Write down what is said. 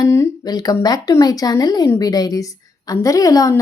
Welcome back to my channel NB Diaries. అందరూ ఎలా ఉన్నారు?